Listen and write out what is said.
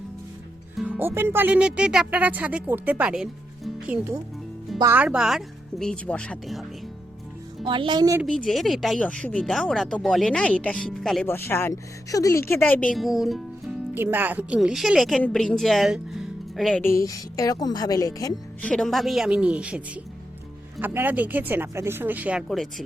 Open pollinated আপনারা ছাদে করতে পারেন, কিন্তু বারবার বীজ বসাতে হবে। অনলাইনের বীজের এটাই অসুবিধা, ওরা তো বলে না এটা শীতকালে বসান, শুধু লিখে দেয় বেগুন, কিংবা ইংলিশে লেখেন ব্রিঞ্জাল, রেডিশ, এরকমভাবে লেখেন। সেরমভাবেই আমি নিয়ে এসেছি। আপনারা দেখেছেন, আপনাদের সঙ্গে শেয়ার করেছি।